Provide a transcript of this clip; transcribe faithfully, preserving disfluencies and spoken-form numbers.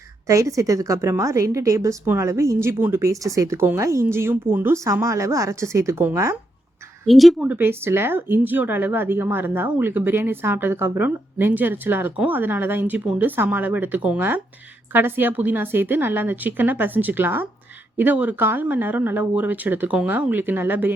தயிர் சேர்த்ததுக்கப்புறமா ரெண்டு டேபிள் ஸ்பூன் அளவு இஞ்சி பூண்டு பேஸ்ட்டு சேர்த்துக்கோங்க. இஞ்சியும் பூண்டும் சம அளவு அரைச்சி சேர்த்துக்கோங்க. இஞ்சி பூண்டு பேஸ்ட்டில் இஞ்சியோட அளவு அதிகமாக இருந்தால் உங்களுக்கு பிரியாணி சாப்பிட்டதுக்கப்புறம் நெஞ்செரிச்சலாக இருக்கும். அதனால தான் இஞ்சி பூண்டு சம அளவு எடுத்துக்கோங்க. கடைசியாக புதினா சேர்த்து நல்லா அந்த சிக்கனை பிசைஞ்சிக்கலாம். இதை ஒரு கால் மணி நேரம் நல்லா ஊற வச்சு எடுத்துக்கோங்க. உங்களுக்கு நல்லா பிரியாணி.